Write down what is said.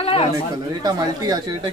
অনেক কালার। এটা মাল্টি আছে, এটা।